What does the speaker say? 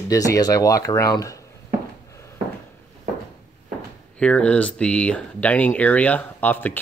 Dizzy as I walk around. Here is the dining area off the